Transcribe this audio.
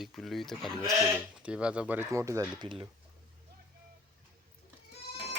एक पिल्लू इथं खाली बसलेले, ते आता बरेच मोठे झाले पिल्लू.